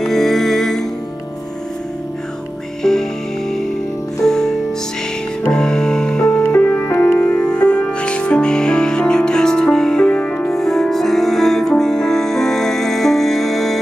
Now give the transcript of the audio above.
Help me. Save me. Wish for me a new destiny. Save me.